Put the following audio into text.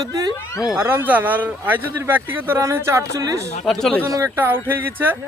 আর রমজান। আর আইজুদ্দির ব্যক্তিগত রান হচ্ছে 48। 48। দুঃখজনক একটা আউট হয়ে গেছে।